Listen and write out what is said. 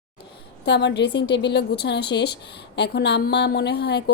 তো আমার ড্রেসিং টেবিলও গুছানো শেষ। এখন আম্মা মনে হয়।